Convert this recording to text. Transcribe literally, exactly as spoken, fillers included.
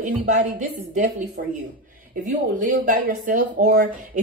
Anybody, this is definitely for you. If you will live by yourself, or if